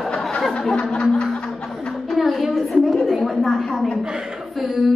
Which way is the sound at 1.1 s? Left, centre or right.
Centre.